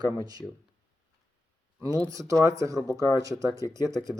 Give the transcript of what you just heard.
Мечів. Ну, ситуація, грубо кажучи, так як є, так і.